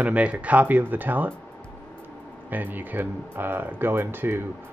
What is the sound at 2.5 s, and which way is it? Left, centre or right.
Speech, right.